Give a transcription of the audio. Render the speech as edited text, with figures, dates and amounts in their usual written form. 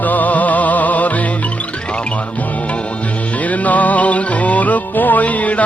আমার মনের নগর পইড়া।